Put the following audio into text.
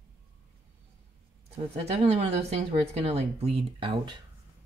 So it's definitely one of those things where it's gonna like bleed out.